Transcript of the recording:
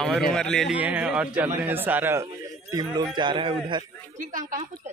कांवर उमर ले लिए हैं और चल रहे हैं, सारा टीम लोग जा रहा है उधर।